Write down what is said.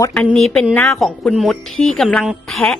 ด อันนี้เป็นหน้าของคุณมดที่กำลังแทะ